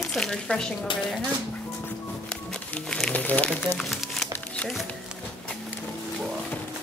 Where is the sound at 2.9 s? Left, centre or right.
Centre.